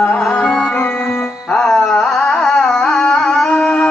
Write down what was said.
ఆ.